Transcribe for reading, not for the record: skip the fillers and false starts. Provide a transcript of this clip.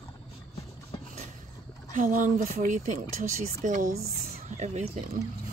How long before you think till she spills everything?